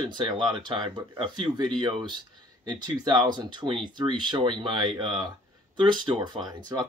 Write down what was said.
Shouldn't say a lot of time, but a few videos in 2023 showing my thrift store finds. So I